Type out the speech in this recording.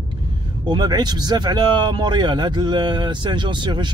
وما بعيدش بزاف على مونريال. هاد Saint-Jean-sur.